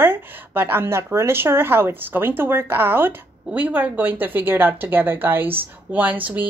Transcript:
But I'm not really sure how it's going to work out. We were going to figure it out together, guys, once we